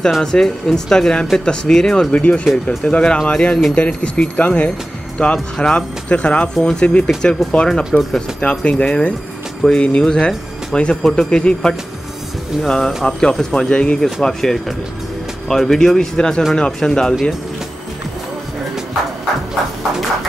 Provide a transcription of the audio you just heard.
तरह से इंस्टाग्राम पे तस्वीरें और वीडियो शेयर करते हैं। तो अगर हमारे यहाँ इंटरनेट की स्पीड कम है तो आप ख़राब से ख़राब फ़ोन से भी पिक्चर को फ़ौरन अपलोड कर सकते हैं। आप कहीं गए हुए, कोई न्यूज़ है, वहीं से फ़ोटो खींची, फट आपके ऑफिस पहुंच जाएगी कि उसको आप शेयर कर लें। और वीडियो भी इसी तरह से उन्होंने ऑप्शन डाल दिया।